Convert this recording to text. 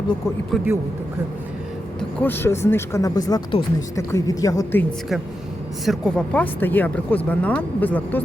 Яблуко і пробіотики. Також знижка на безлактозний, ось такий від Яготинське. Сиркова паста, є абрикос, банан, безлактозна.